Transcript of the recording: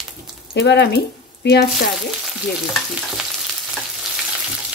এবার আমি পেঁয়াজটা আগে দিয়ে দিচ্ছি।